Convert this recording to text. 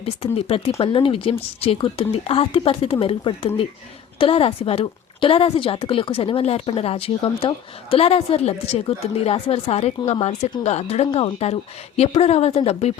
లభిస్తుంది. ప్రతి పనిలోని విజయం చేకూరుతుంది. ఆస్తి పరిస్థితి మెరుగుపడుతుంది. తులారాశి వారు. తులారాశి జాతకులకు శని వల్ల ఏర్పడిన రాజయోగంతో తులారాశి వారు లబ్ధి చేకూరుతుంది. రాశివారు శారీరకంగా, మానసికంగా దృఢంగా ఉంటారు. ఎప్పుడు రావాల్సిన డబ్బు.